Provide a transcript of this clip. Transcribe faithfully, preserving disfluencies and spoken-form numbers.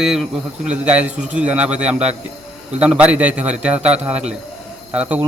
হসপিটালে যদি আয় সুযোগ সুবিধা না পাই, আমরা বলতে আমরা বাড়ি যাইতে পারি টাকা টাকা থাকলে তারা তো।